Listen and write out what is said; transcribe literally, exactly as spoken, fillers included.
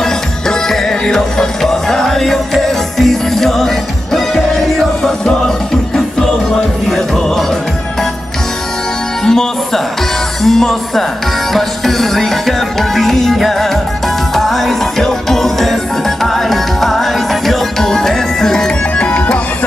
Eu quero ir ao pagode, ai, eu quero sim senhor. Eu quero ir ao pagode porque sou um aviador. Moça, moça, mas que rica bundinha. Ai, se eu pudesse, ai, ai, se eu pudesse. Qual